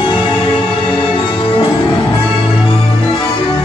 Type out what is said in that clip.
(no speech)